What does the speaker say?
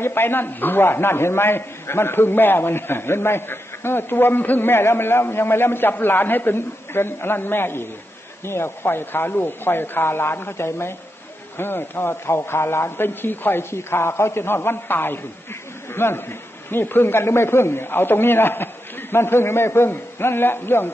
ไปนั่นว่านั่นเห็นไหมมันพึ่งแม่มันเห็นไหม ตัวมันพึ่งแม่แล้วมันแล้วยังไม่แล้วมันจับหลานให้เป็นนั่นแม่อีกนี่ค่อยขาลูกค่อยขาหลานเข้าใจไหม ถ้าเท่าขาหลานเป็นขี้ค่อยขี้ขาเขาจนฮอดวันตายคุณ นั่น นี่พึ่งกันหรือไม่พึ่งเอาตรงนี้นะนั่นพึ่งหรือไม่พึ่งนั่นแหละเรื่อง